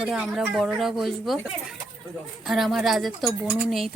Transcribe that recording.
আমরা বড়রা বসবো। আর আমার রাজের তো বনু নেই।